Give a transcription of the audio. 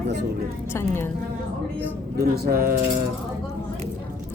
Na sulit. Saan yun? Dun sa.